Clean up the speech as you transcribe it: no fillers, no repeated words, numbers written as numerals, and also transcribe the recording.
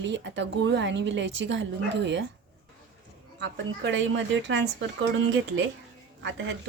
आता गूळ आणि विलायची घालून घेऊया. आपण कढईमध्ये ट्रान्सफर करून घेतले. आता ह्यात.